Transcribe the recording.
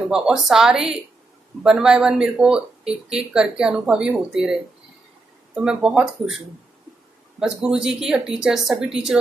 अनुभव और सारे one by one मेरे को एक एक करके अनुभव ही होते रहे, तो मैं बहुत खुश हूँ। बस गुरुजी की और टीचर्स, सभी टीचरों।